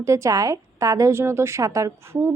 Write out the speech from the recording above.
চায় তাদের জন্য তো সাঁতার খুব।